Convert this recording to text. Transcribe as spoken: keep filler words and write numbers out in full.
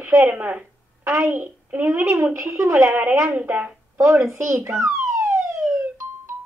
Enferma. Ay, me duele muchísimo la garganta. Pobrecita.